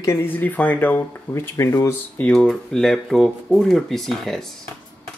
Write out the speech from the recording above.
You can easily find out which Windows your laptop or your PC has.